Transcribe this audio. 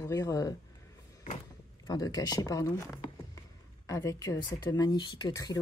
Enfin de cacher, pardon, avec cette magnifique trilogie.